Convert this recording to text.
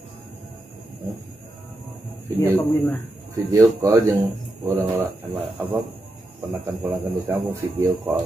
Video Video call gimana? Video call yang orang-orang anak apa ponakan-ponakan di kampung video call.